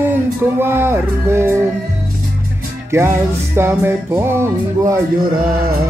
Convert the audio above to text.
Un cobarde que hasta me pongo a llorar.